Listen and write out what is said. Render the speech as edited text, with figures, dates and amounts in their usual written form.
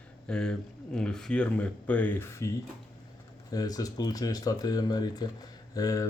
Фірми PFI, це Сполучені Штати Америки.